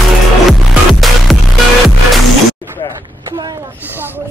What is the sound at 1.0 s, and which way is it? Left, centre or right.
Music, centre.